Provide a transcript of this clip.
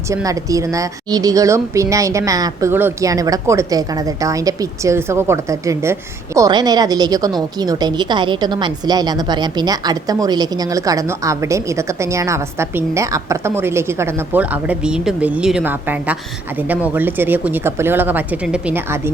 നടത്തിയിരുന്ന രീതികളും പിന്നെ അതിന്റെ മാപ്പുകളും ഒക്കെയാണ് ഇവിടെ കൊടുത്തേക്കണത് കേട്ടോ. അതിന്റെ പിക്ചേഴ്സൊക്കെ കൊടുത്തിട്ടുണ്ട്. കുറേ നേരം അതിലേക്കൊക്കെ നോക്കി കേട്ടോ. എനിക്ക് കാര്യമായിട്ടൊന്നും മനസ്സിലായില്ല എന്ന് പറയാം. പിന്നെ അടുത്ത മുറിയിലേക്ക് ഞങ്ങൾ കടന്നു. അവിടെയും ഇതൊക്കെ തന്നെയാണ് അവസ്ഥ. പിന്നെ അപ്പുറത്തെ മുറിയിലേക്ക് കടന്നപ്പോൾ അവിടെ വീണ്ടും വലിയൊരു മാപ്പേണ്ട, അതിന്റെ മുകളിൽ ചെറിയ കുഞ്ഞിക്കപ്പലുകളൊക്കെ വച്ചിട്ടുണ്ട്. പിന്നെ അതിന്